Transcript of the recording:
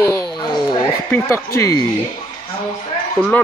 스핑 딱지.